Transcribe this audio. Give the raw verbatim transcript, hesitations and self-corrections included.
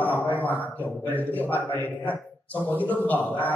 Học hay hoặc kiểu về giới thiệu bạn bè thế này, xong có những lớp mở ra.